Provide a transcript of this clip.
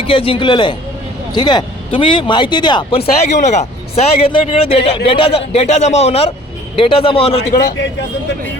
Case जिंकलेलं आहे. ठीक आहे, तुम्ही माहिती द्या, पण सह्या घेऊ नका. सह्या घेतल्या तिकडे डेटा जमा होणार, डेटा जमा होणार तिकडं. द्यायची असेल तर.